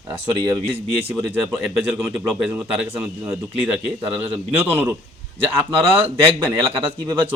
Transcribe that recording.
Sorry, BSc বলে যে advisory committee, block advisory, তার কাছে আমি দুকলি রাখি, তার কাছে বিনত অনুরোধ যে আপনারা দেখবেন এলাকাটা কীভাবে।